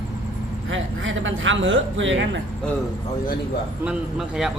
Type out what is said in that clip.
ให้แต่มันทำเหอะ พูดอย่างนั้นนะ เออ เอาอย่างนั้นดีกว่า มันขยับ